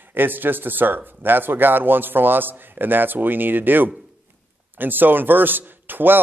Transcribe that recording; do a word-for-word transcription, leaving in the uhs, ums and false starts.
It's just to serve. That's what God wants from us, and that's what we need to do. And so in verse twelve,